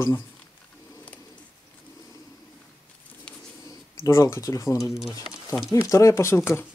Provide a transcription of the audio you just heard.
Да жалко телефон разбивать. Так, ну и вторая посылка.